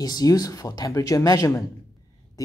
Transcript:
Is used for temperature measurement.